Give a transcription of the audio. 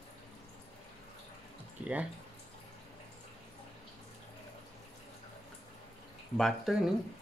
Okey eh. Butter ni.